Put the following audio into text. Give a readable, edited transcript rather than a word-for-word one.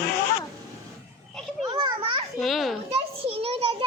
হুম।